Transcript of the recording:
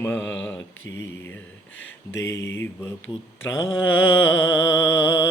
ദൈവപുത്ര.